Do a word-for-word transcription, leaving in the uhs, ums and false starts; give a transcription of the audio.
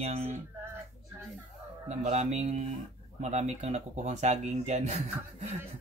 Yang na maraming marami kang nakukuhang saging dyan.